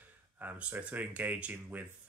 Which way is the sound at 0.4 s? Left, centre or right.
Right.